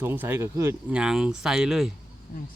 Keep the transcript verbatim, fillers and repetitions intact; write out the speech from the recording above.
สงสัยก็คือยางใส่เลย